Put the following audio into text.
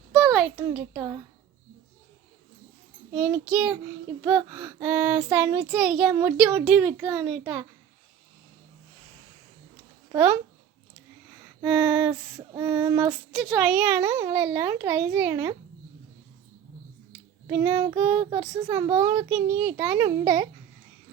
സൂപ്പറായിട്ടുണ്ട് കേട്ടോ. എനിക്ക് ഇപ്പോൾ സാൻഡ്വിച്ച് കഴിക്കാൻ മുട്ടി മുട്ടി നിൽക്കുകയാണ് കേട്ടോ. അപ്പം മസ്റ്റ് ട്രൈ ആണ്, നിങ്ങളെല്ലാം ട്രൈ ചെയ്യണേ. പിന്നെ നമുക്ക് കുറച്ച് സംഭവങ്ങളൊക്കെ ഇനി കിട്ടാനുണ്ട്.